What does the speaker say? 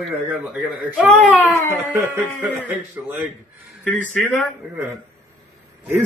Look at that, I got an extra leg. I got an extra leg. Can you see that? Look at that.